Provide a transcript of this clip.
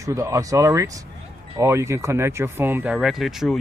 Through the auxiliaries, or you can connect your phone directly through.